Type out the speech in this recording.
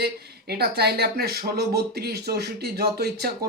এটা চাইলে আপনি 16, 32, 64 যত ইচ্ছা।